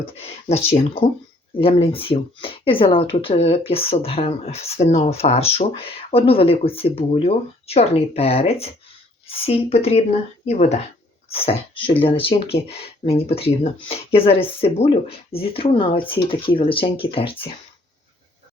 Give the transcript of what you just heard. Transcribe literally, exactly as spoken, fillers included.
Начинку для млинців. Я взяла тут п'ятсот грам свиного фаршу, одну велику цибулю, чорний перець, сіль потрібна і вода. Все, що для начинки мені потрібно. Я зараз цибулю зітру на оцій такій величенькій терці.